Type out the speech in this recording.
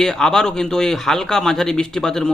আবারও কিন্তু এই হালকা মাঝারি বৃষ্টিপাতের।